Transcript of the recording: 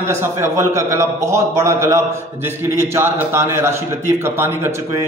का सफ़ अव्वल का क्लब, बहुत बड़ा क्लब जिसके लिए 4 कप्तान है। राशिद लतीफ़ कप्तानी कर चुके हैं।